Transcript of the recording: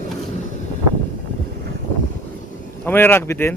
Ah, may rugby din?